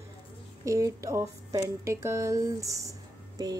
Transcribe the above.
Eight of Pentacles, Page.